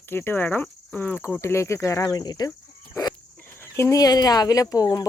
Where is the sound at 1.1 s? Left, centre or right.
Centre.